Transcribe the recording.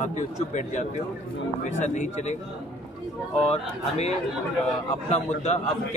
हो, चुप बैठ जाते हो, वैसा नहीं चलेगा। और हमें अपना मुद्दा अब।